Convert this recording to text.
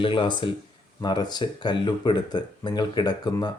ഗ്ലാസ്സിൽ നിറച്ച് കല്ലുപ്പെടുത്ത് നിങ്ങൾ കിടക്കുന്ന.